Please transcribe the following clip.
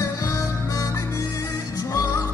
Ölmenin hiç.